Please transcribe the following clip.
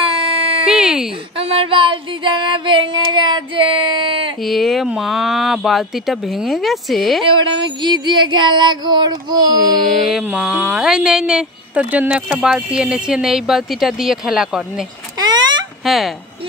কি? আমার বালতিটা না ভেঙে গেছে। এ মা, বালতিটা ভেঙে গেছে? এবার আমি কি দিয়ে খেলা করব? এ মা, এই নে নে, তোর জন্য একটা বালতি এনেছি, নে এই বালতিটা দিয়ে খেলা কর নে। হ্যাঁ।